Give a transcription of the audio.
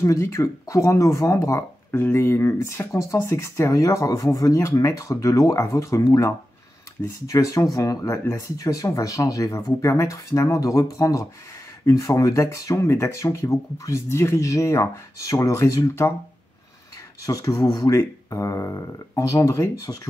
Je me dis que courant novembre, les circonstances extérieures vont venir mettre de l'eau à votre moulin. La situation va changer, va vous permettre finalement de reprendre une forme d'action, mais d'action qui est beaucoup plus dirigée sur le résultat, sur ce que vous voulez engendrer, sur ce que